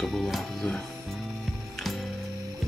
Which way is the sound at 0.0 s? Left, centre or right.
Centre.